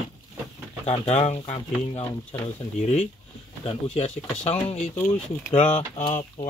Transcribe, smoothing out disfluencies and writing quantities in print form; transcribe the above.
Kandang kambing Kaum Channel sendiri. Dan usia si Geseng itu sudah.